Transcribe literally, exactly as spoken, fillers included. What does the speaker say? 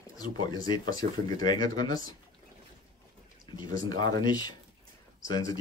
Super, ihr seht, was hier für ein Gedränge drin ist. Die wissen gerade nicht, sollen sie die